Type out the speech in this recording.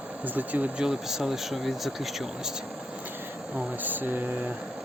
Злетіли бджоли, писали, що від закліщованості. Ось.